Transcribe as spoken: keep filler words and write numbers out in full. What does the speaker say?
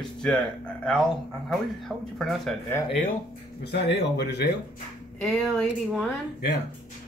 It's uh, Al. How would you, how would you pronounce that? Ale? It's not ale, but it's ale. Ale eighty-one? Yeah.